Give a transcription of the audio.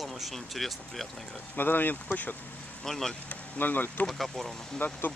Очень интересно, приятно играть. На данный момент какой счет? 0-0. 0-0. Пока поровну. Да, кто